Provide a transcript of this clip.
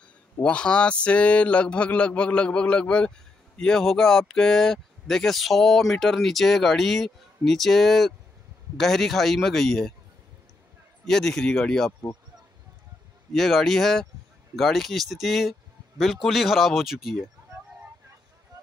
वहाँ से लगभग लगभग लगभग लगभग ये होगा आपके, देखिए 100 मीटर नीचे गाड़ी नीचे गहरी खाई में गई है। ये दिख रही गाड़ी आपको, ये गाड़ी है। गाड़ी की स्थिति बिल्कुल ही ख़राब हो चुकी है।